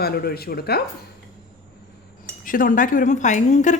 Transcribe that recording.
പാലോട് ഒഴിച്ചു കൊടുക്കാം. പക്ഷെ ഇതുണ്ടാക്കി വരുമ്പോൾ ഭയങ്കര